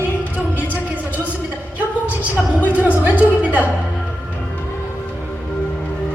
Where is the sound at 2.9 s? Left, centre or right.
Right.